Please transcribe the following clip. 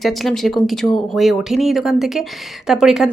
চাচ্ছিলাম সেরকম কিছু হয়ে ওঠেনি এই দোকান থেকে। তারপর এখান।